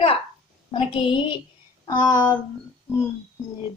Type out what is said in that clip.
మనకి.